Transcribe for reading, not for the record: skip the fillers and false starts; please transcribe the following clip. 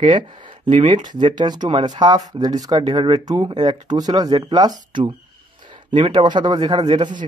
K limit z tends to minus half z square divide by two, একটা two ছিল, Z plus two. লিমিটটা বসাতে হবে যেখানে Z আছে।